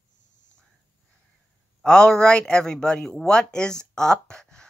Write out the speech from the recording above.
Alright, everybody, what is up?